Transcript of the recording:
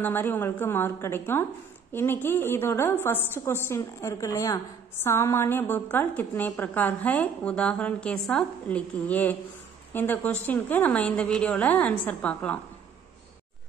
மாதிரி உங்களுக்கு மார்க் கிடைக்கும். இன்னைக்கு இதோட ஃபர்ஸ்ட் கொஸ்டின் இருக்கு இல்லையா, சாமானிய பூத்கால் கித்னே பிரகார் ஹை உதாகரன் கே சாத் லிக்கியே. இந்த கொஸ்டினுக்கு நம்ம இந்த வீடியோவில் ஆன்சர் பார்க்கலாம்.